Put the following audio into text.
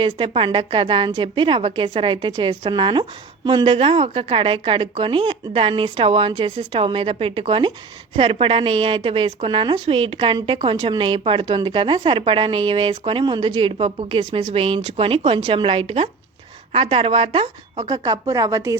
చేస్తే పండగ కదా అని చెప్పి రవ్వ కేసరి అయితే చేస్తున్నాను. ముందుగా ఒక కడాయి కడుక్కొని దాన్ని స్టవ్ ఆన్ చేసి స్టవ్ మీద పెట్టుకొని సరిపడా నెయ్యి అయితే వేసుకున్నాను. స్వీట్ కంటే కొంచెం నెయ్యి పడుతుంది కదా, సరిపడా నెయ్యి వేసుకొని ముందు జీడిపప్పు కిస్మిస్ వేయించుకొని కొంచెం లైట్గా, ఆ తర్వాత ఒక కప్పు రవ్వ.